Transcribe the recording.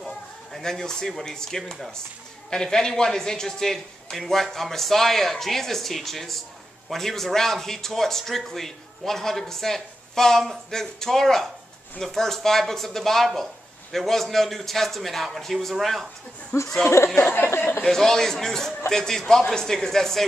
And then you'll see what he's given us. And if anyone is interested in what our Messiah, Jesus, teaches, when he was around, he taught strictly 100% from the Torah, from the first 5 books of the Bible. There was no New Testament out when he was around. So, you know, there's all these bumper stickers that say,